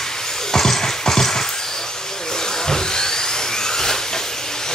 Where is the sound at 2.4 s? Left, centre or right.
Centre.